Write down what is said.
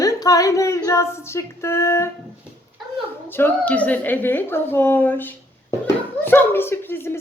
Tahin helvası çıktı. Çok güzel. Evet, o boş. Son bir sürprizimiz.